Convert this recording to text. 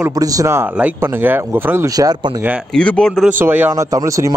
உங்களுக்கு பிடிச்சிச்சுன்னா லைக் பண்ணுங்கள், உங்கள் ஃப்ரெண்ட்ஸுக்கு ஷேர் பண்ணுங்கள். இது போன்ற சுவையான தமிழ் சினிமா.